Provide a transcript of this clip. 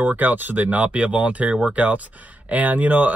Workouts? Should they not be a voluntary workouts? And, you know,